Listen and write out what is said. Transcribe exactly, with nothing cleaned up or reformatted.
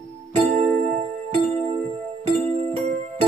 (no speech)